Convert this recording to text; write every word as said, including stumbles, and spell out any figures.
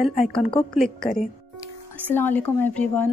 Bell icon को click करें। अस्सलाम वालेकुम एवरीवन।